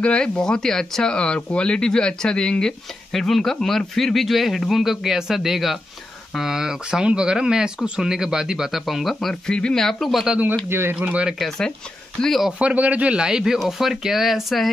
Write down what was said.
रहा है बहुत ही अच्छा और क्वालिटी भी अच्छा देंगे हेडफोन का, मगर फिर भी जो है हेडफोन का कैसा देगा साउंड वगैरह मैं इसको सुनने के बाद ही बता पाऊंगा, मगर फिर भी मैं आप लोग बता दूंगा कि जो हेडफोन वगैरह कैसा है। तो देखिए ऑफर वगैरह जो लाइव है, ऑफर क्या ऐसा है।